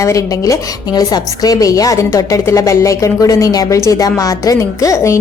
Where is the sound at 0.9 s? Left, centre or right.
Left.